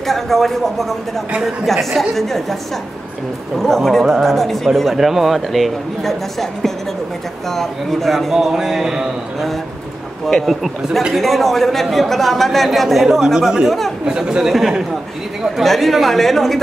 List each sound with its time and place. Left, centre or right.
0.0 s a man's voice: centre
3.5 s a man's voice: centre
7.5 s a man's voice: centre
10.2 s a man's voice: centre
13.7 s a man's voice: centre
14.0 s a man's voice: centre